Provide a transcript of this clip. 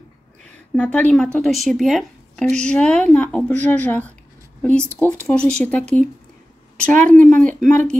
Natalii ma to do siebie, że na obrzeżach listków tworzy się taki czarny margines.